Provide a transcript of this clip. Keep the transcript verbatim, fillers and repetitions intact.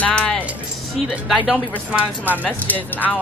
Not, she like don't be responding to my messages, and I don't.